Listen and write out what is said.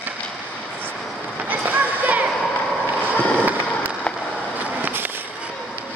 It's first down.